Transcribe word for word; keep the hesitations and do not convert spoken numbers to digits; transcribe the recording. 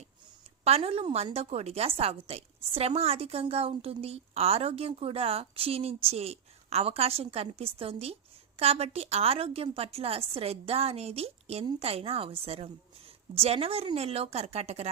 పనులు మందకోడిగా సాగుతాయి. శ్రమ అధికంగా ఉంటుంది. ఆరోగ్యం కూడా క్షీణించే అవకాశం కనిపిస్తోంది. కాబట్టి ఆరోగ్యం పట్ల శ్రద్ధ అనేది ఎంతైనా అవసరం. జనవరి నెలలో కర్కాటక.